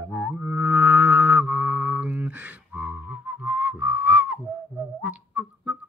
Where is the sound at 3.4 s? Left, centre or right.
Right.